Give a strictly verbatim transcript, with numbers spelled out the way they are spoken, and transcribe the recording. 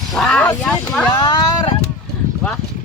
વાહ યાર. વાહ.